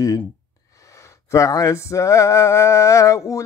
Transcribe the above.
فعسى.